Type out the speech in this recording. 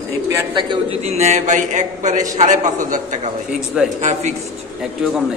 এই পেয়ারটা কেউ যদি নেয় ভাই একবারে ৫,৫০০ টাকা ভাই। ফিক্স ভাই? হ্যাঁ ফিক্সড, একটুও কম নেই।